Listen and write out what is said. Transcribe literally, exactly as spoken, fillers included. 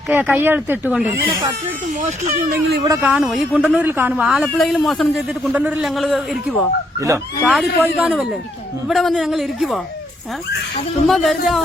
കയ്യെഴുത്തിട്ടുകൊണ്ടിരിക്കും. കട്ടെടുത്ത് മോഷ്ടിച്ചിട്ടുണ്ടെങ്കിൽ ഇവിടെ കാണുമോ? ഈ കുണ്ടന്നൂരിൽ കാണുമോ? ആലപ്പുഴയിൽ മോഷണം ചെയ്തിട്ട് കുണ്ടന്നൂരിൽ ഞങ്ങൾ ഇരിക്കുവോ? ചാടി പോയി കാണുമല്ലേ? ഇവിടെ വന്ന് ഞങ്ങൾ ഇരിക്കുവോ? ഏ? ചുമ്മാ വെറുതെ.